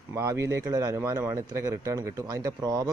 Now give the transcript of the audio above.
ഭാവിയിലേക്കുള്ള ഒരു അനുമാനമാണ് ഇത്രയൊക്കെ റിട്ടേൺ കിട്ടും. അതിന്റെ.